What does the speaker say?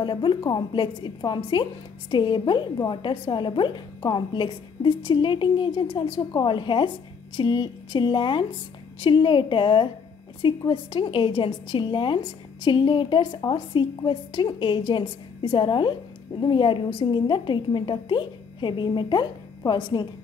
Soluble complex. It forms a stable water soluble complex. These chelating agents also called as chelants, chelator, sequestering agents. Chelants, chelators or sequestering agents. These are all we are using in the treatment of the heavy metal poisoning.